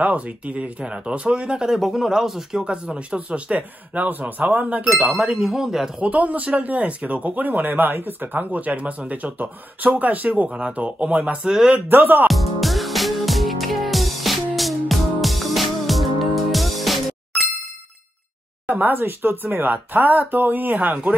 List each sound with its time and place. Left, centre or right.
0.0 s speech: right
1.7 s speech: centre; by 4.8 s right
5.4 s speech: centre
6.0 s speech: right
11.9 s speech: right
12.3 s music: centre
18.7 s speech: right